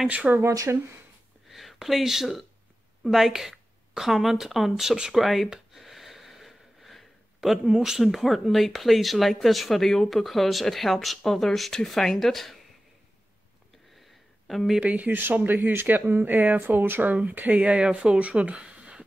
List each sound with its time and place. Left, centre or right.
0.3 s speech: right
1.5 s speech: centre
5.8 s wheeze: centre
7.6 s speech: centre
14.5 s speech: centre
14.8 s speech: right
15.4 s speech: right
17.1 s speech: right
17.6 s speech: right